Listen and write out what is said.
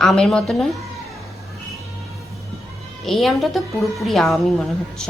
আমের মতো নয়? এই আমটা তো পুরোপুরি আমই মনে হচ্ছে।